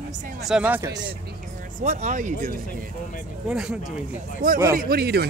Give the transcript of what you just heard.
So Marcus, what are you doing here? What am I doing here? What are you doing?